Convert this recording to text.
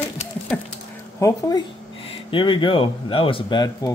Hopefully. Here we go. That was a bad pull.